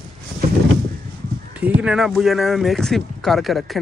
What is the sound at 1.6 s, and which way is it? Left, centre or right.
Speech, centre.